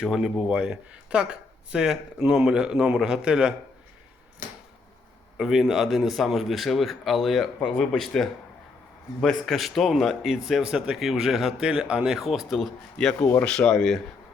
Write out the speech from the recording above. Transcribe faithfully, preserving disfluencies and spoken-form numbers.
Не буває. Так, це номер, номер готеля. Він один із самих дешевих, але, вибачте, безкоштовно, і це все-таки вже готель, а не хостел, як у Варшаві.